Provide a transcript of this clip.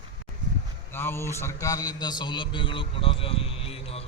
ನಾವು ಸರ್ಕಾರದಿಂದ ಸೌಲಭ್ಯಗಳು ಕೊಡೋದ್ರಲ್ಲಿ ಏನಾದರೂ.